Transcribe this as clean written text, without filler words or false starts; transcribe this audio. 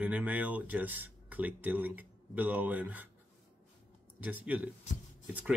Anymail, just click the link below and just use it. It's great.